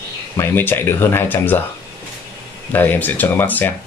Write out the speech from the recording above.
Máy mới chạy được hơn 200 giờ. Đây em sẽ cho các bác xem.